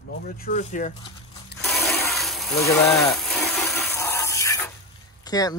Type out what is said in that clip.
Moment of truth here. Look at that. Can't